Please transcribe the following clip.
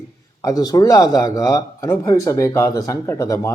ಅದು ಸುಳ್ಳಾದಾಗ ಅನುಭವಿಸಬೇಕಾದ ಸಂಕಟದ.